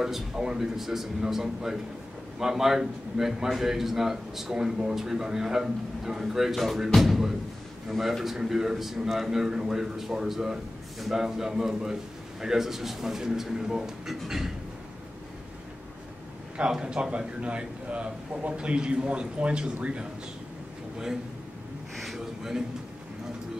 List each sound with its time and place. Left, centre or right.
0.0 s a man's voice: centre
16.5 s a man's voice: centre
21.9 s a sound: centre